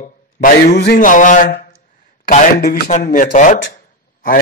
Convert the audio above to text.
By using our current division method, I